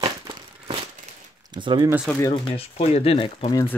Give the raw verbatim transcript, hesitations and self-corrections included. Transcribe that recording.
Zrobimy sobie również pojedynek pomiędzy